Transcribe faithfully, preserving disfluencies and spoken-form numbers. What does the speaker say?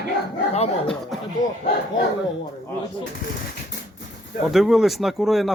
Там гори, а то горло гори. Подивились на курей, на.